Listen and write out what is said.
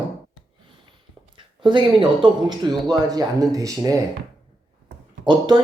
선생님이 어떤 공식도 요구하지 않는 대신에 어떤